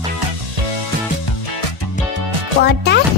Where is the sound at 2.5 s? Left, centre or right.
Right.